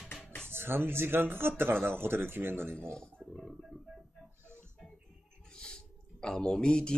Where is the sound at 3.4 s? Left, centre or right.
Centre.